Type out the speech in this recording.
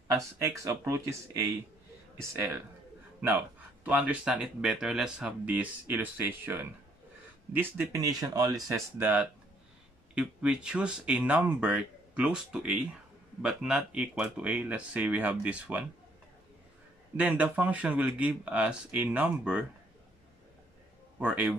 As x approaches a is L. Now, to understand it better, let's have this illustration. This definition only says that if we choose a number close to a, but not equal to a, let's say we have this one, then the function will give us a number or a